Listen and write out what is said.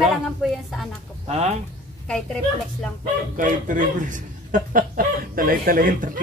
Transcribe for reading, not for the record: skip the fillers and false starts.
Kailangan po yan sa anak ko po. Ha? Kay triplex lang po. Kay triplex. Talay-talay yung tatlo.